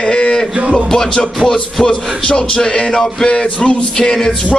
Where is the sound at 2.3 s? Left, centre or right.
Left.